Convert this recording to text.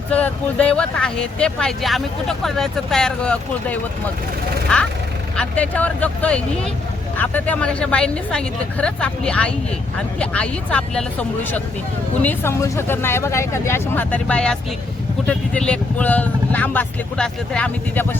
कुलदैवत आहे ते पाहिजे. आम्ही कुठं करायचं तयार कुलदैवत मग? हा, आणि त्याच्यावर जगतोय. ही आता त्या मागाच्या बाईंनी सांगितलं, खरंच आपली आई आहे आणि ती आईच आपल्याला सांभाळू शकते, कुणी सांभाळू शकत नाही. बघा, एखादी अशी म्हातारी बाई असली, कुठं तिचे लेक लांब असले, कुठं असले तरी आम्ही तिच्यापाशी.